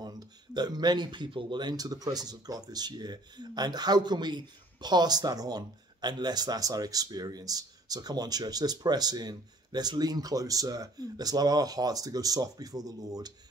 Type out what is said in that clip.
That many people will enter the presence of God this year. And how can we pass that on unless that's our experience? So come on, church, let's press in. Let's lean closer. Let's allow our hearts to go soft before the Lord.